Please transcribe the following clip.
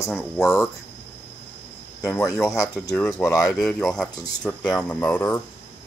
Doesn't work, then what you'll have to do is what I did. You'll have to strip down the motor.